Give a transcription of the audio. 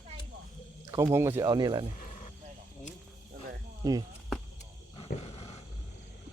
ของผมก็สิเอานี่แหละนี่ นี่